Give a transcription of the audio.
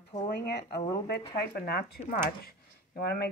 Pulling it a little bit tight, but not too much. You want to make